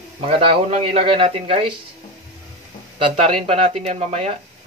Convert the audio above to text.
Mga dahon lang ilagay natin guys. Tantarin pa natin yan mamaya.